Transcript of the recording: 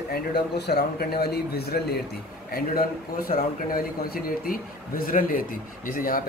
Endoderm को surround करने वाली विजरल लेयर थी। एंडोडर्म को सराउंड करने वाली कौन सी लेयर थी? विजरल लेयर थी। जैसे यहाँ पे।